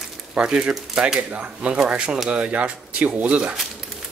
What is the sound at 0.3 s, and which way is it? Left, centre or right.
Speech, centre.